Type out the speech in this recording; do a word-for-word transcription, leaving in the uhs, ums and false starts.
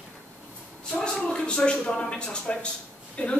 So let's have a look at the social dynamics aspects in a